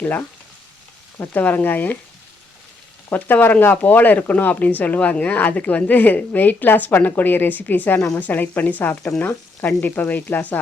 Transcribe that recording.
கொத்தவரங்காயை கொத்தவரங்காய் போல் இருக்கணும் அப்படின்னு சொல்லுவாங்க. அதுக்கு வந்து வெயிட் லாஸ் பண்ணக்கூடிய ரெசிபீஸாக நம்ம செலக்ட் பண்ணி சாப்பிட்டோம்னா கண்டிப்பாக வெயிட் லாஸ்.